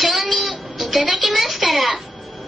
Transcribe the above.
承認いただけましたら。